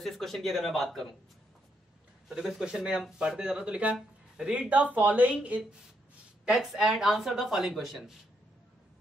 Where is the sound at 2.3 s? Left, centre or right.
Centre.